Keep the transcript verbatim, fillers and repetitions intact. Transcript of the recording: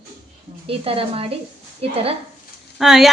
ಈ ಥರ ಮಾಡಿ ಈ ಥರ. ಹಾಂ.